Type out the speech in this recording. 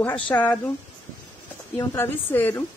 Borrachado e um travesseiro.